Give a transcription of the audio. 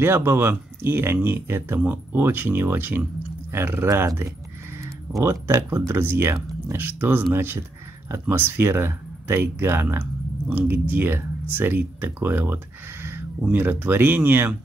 Рябова, и они этому очень и очень рады. Вот так вот, друзья, что значит атмосфера тайгана, где царит такое вот умиротворение.